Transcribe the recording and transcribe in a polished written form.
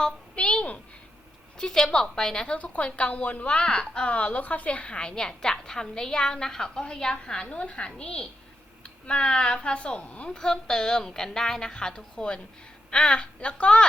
ท็อปปิ้ง ที่เซฟบอกไปนะ ถ้าทุกคนกังวลว่าลดความเสียหายเนี่ยจะทำได้ยากนะคะ ก็พยายามหานู่นหานี่ มาผสมเพิ่มเติมกันได้นะคะทุกคน อ่ะ แล้วก็